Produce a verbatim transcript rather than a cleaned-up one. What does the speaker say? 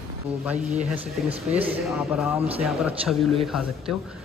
तो भाई ये है सिटिंग स्पेस, आप आराम से यहाँ पर अच्छा व्यू लेके खा सकते हो।